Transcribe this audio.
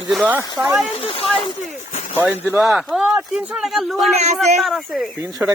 ইঞ্চি লোহা? 6 ইঞ্চি, 6 ইঞ্চি। 6 ইঞ্চি লোহা। ও, 300 টাকা লোহা তার আছে। 300 টাকা।